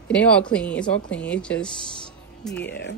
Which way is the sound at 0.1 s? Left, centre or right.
Centre.